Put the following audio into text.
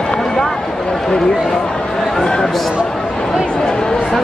Ganda.